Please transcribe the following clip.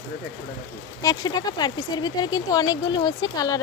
100 টাকা পার পিসের ভিতরে কিন্তু অনেকগুলো হচ্ছে কালার।